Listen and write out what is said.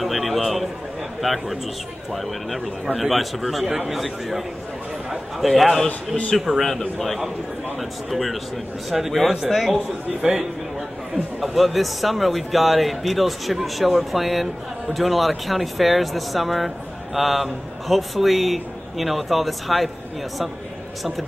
Lady Love backwards was Fly Away to Neverland, and vice versa. Our big music video. There you have it. It was super random. Like, that's the weirdest thing. Decided to go with it. Thing. Fate. Well, this summer we've got a Beatles tribute show we're playing. We're doing a lot of county fairs this summer. Hopefully, you know, with all this hype, you know, something.